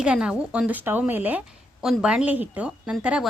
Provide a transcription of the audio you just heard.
ಈಗ ನಾವು ಒಂದು ಸ್ಟವ್ ಮೇಲೆ ಒಂದು ಬಾಣಲಿ ಇಟ್ಟು ನಂತರ.